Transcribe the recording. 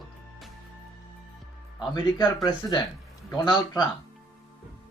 আমেরিকার president Donald Trump.